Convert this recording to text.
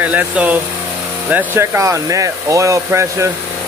Let's check our net oil pressure.